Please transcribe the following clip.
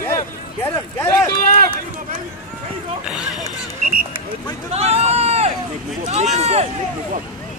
Get him, get him, get him. Nick, move up, Nick, move up, Nick, move up.